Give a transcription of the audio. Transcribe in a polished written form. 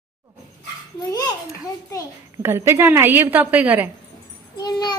मुझे घर पे जाना है। ये भी तो आपका ही घर है। ये।